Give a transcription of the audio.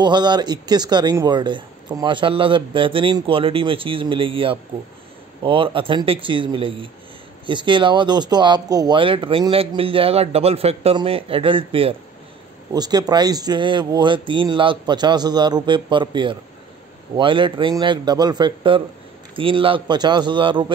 2021 का ring bird है, तो माशाल्लाह से बेहतरीन क्वालिटी में चीज़ मिलेगी आपको और अथेंटिक चीज़ मिलेगी। इसके अलावा दोस्तों आपको violet ring neck मिल जाएगा डबल फैक्टर में एडल्ट पेयर। उसके प्राइस जो है वो है 3,50,000 रुपये पर pair. Violet ring neck double factor 3,50,000 रुपये।